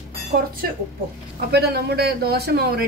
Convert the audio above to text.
കുറച്ച് ഉപ്പും. അപ്പോൾ ഇതാ നമ്മുടെ ദോശമാവ്.